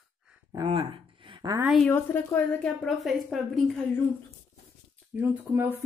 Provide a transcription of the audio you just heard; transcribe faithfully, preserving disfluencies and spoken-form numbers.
Olha lá. Ah, e outra coisa que a Pro fez pra brincar junto. Junto com meu filho.